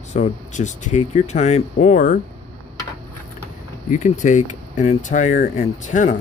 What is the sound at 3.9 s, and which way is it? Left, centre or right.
Speech, left.